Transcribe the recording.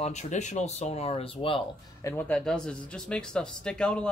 On traditional sonar as well. And what that does is it just makes stuff stick out a lot.